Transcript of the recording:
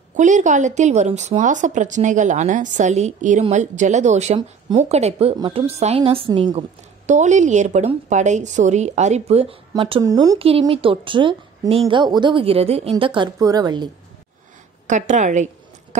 குளிர்காலத்தில் வரும் சுவாச பிரச்சனைகளான சளி, இருமல், ஜலதோஷம், மூக்கடைப்பு மற்றும் சைனஸ் நீங்கும். தோலில் ஏற்படும் படை, சொறி, அரிப்பு மற்றும் நுண்கிருமி தொற்று நீங்க உதவுகிறது இந்த கற்பூரவள்ளி. கற்றாழை.